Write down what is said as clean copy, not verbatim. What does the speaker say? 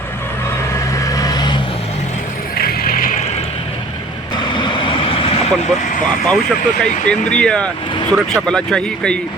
आपण पाहू शकतो काही केंद्रीय सुरक्षा बलाच्याही काही.